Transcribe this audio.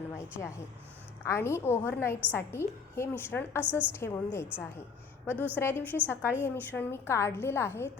बनवायची आहे आणि ओव्हरनाईटसाठी हे मिश्रण असंच ठेवून द्यायचं आहे. मग दुसऱ्या दिवशी सकाळी हे मिश्रण मी काढलेलं आहे.